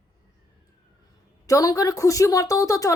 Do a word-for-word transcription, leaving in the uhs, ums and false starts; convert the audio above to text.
জনগণের খুশি মতোও তো চলে।